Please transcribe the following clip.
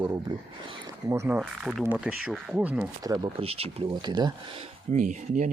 Роблю. Можна подумати, що кожну треба прищіплювати, да? Ні, я.